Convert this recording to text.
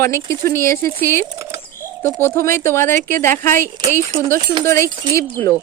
অনেক কিছু নিয়ে এসেছি। তো প্রথমেই তোমাদেরকে দেখাই এই সুন্দর সুন্দর এই ক্লিপগুলো।